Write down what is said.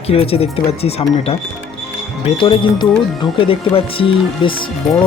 কি রয়েছে দেখতে পাচ্ছি সামনেটা। ভেতরে কিন্তু ঢুকে দেখতে পাচ্ছি বেশ বড়।